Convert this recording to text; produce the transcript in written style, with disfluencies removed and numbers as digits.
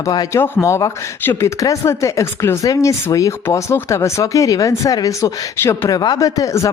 Багатьох мовах, щоб підкреслити ексклюзивність своїх послуг та високий рівень сервісу, щоб привабити.